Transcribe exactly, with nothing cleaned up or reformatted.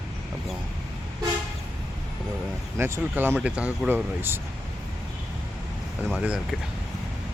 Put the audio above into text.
அப்புறம் அது ஒரு நேச்சுரல் கலாமிட்டி தாங்கக்கூட ஒரு ரைஸ், அது மாதிரி தான் இருக்குது.